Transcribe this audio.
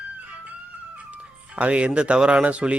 ஆக எந்த தவறான சுழி.